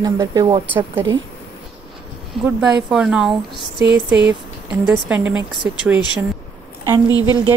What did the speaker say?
Number पे WhatsApp करें। Goodbye for now, stay safe in this pandemic situation and we will get.